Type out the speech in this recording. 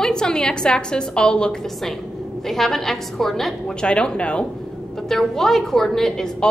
Points on the x-axis all look the same. They have an x-coordinate, which I don't know, but their y-coordinate is